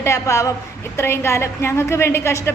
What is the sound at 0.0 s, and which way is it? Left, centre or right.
A man's voice, left.